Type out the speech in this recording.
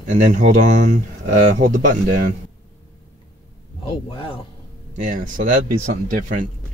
And then hold the button down. Oh, wow. Yeah, so that'd be something different.